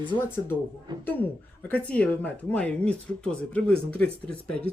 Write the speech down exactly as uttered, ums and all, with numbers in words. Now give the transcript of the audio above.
Реалізуватися довго. Тому акацієвий мед має вміст фруктози приблизно тридцять-тридцять п'ять.